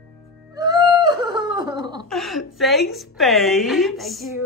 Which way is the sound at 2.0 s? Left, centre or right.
Centre.